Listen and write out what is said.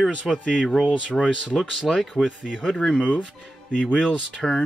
Here's what the Rolls-Royce looks like with the hood removed, the wheels turned.